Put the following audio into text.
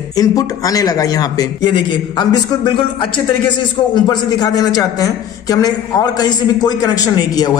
Input आने लगा यहाँ पे। ये देखिए, हम बिल्कुल बिल्कुल अच्छे तरीके से इसको ऊपर से दिखा देना चाहते हैं कि हमने और कहीं से भी कोई कनेक्शन नहीं किया हुआ।